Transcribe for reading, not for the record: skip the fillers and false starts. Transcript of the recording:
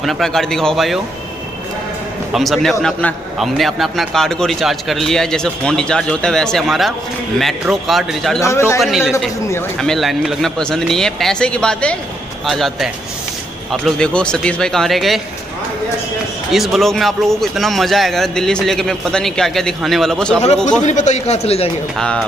अपना अपना कार्ड दिखाओ भाइयों। हम सब ने हमने अपना अपना कार्ड को रिचार्ज कर लिया है। जैसे फ़ोन रिचार्ज होता है वैसे हमारा metro card recharge. हम टोकन नहीं लेते, हमें लाइन में लगना पसंद नहीं है, पैसे की बात है, आ जाता है। आप लोग देखो सतीश भाई कहाँ रह गए। इस ब्लॉग में आप लोगों को इतना मज़ा आएगा ना, दिल्ली से लेके मैं पता नहीं क्या क्या दिखाने वाला, बस आप लोगों को खुद भी नहीं पता कि कहाँ चले जाएंगे हम। हाँ।